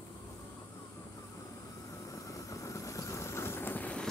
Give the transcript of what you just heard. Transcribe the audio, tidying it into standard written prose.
(no speech)